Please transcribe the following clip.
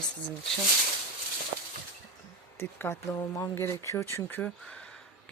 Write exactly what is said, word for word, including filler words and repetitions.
Sizin için. Dikkatli olmam gerekiyor çünkü.